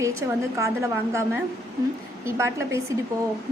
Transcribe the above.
பேச்சை வந்து காதில் வாங்காமல் நீ பாட்டில் பேசிட்டு போ.